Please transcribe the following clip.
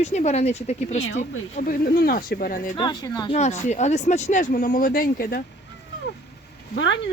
Ручні барани чи такі прості? Обичні. Ну, наші барани, так? Наші, Наші, але смачне ж воно, молоденьке, да? Барані.